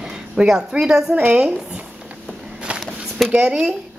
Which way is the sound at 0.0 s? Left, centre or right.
Centre.